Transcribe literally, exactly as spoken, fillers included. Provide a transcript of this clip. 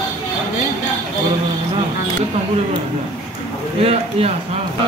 Iya, iya, sama.